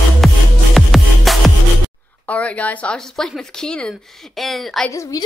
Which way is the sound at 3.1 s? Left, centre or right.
Centre.